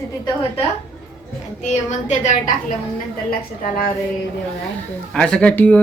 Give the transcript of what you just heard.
तिथं होतं आणि ते मग त्याच्यावर टाकलं, मग नंतर लक्षात आलं, अरे देवा, आणखीन. असं काय टीव्ही.